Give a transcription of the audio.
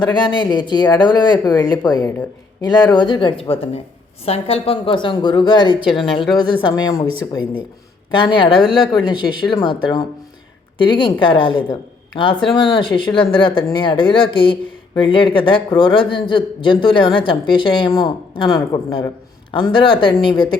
తొందరగానే లేచి అడవుల వైపు వెళ్ళిపోయాడు. ఇలా రోజులు గడిచిపోతున్నాయి. సంకల్పం కోసం గురుగారు ఇచ్చిన నెల రోజుల సమయం ముగిసిపోయింది. కానీ అడవుల్లోకి వెళ్ళిన శిష్యులు మాత్రం తిరిగి ఇంకా రాలేదు. ఆశ్రమంలో శిష్యులందరూ అతన్ని అడవిలోకి వెళ్ళాడు కదా, క్రూర జంతువులు ఏమైనా చంపేశాయేమో అని అనుకుంటున్నారు. అందరూ అతన్ని వెతికి.